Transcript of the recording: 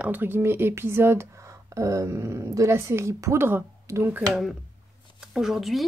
Entre guillemets épisode de la série Poudre. Donc aujourd'hui.